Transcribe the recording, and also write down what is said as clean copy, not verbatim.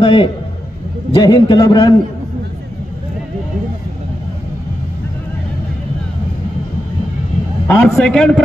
जय Hind club run. और second.